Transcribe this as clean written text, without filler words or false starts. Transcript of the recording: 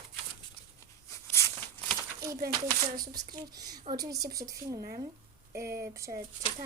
I pamiętajcie o subskrypcji. Oczywiście przed filmem, przed czytaniem.